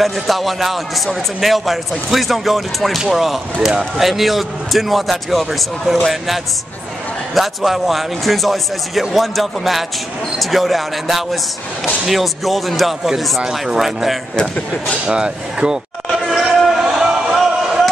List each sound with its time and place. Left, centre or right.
0.0 s a man's voice: centre
14.3 s speech: centre
15.0 s speech: centre
16.1 s a sound: centre